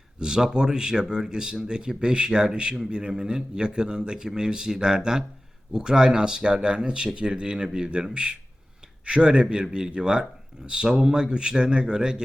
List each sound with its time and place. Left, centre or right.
0.2 s speech: centre